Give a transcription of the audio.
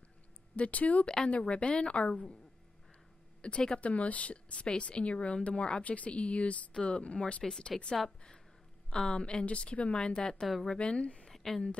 The tube and the ribbon take up the most space in your room. The more objects that you use, the more space it takes up. And just keep in mind that the ribbon and